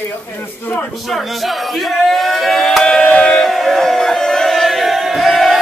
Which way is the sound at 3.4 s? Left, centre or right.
Centre.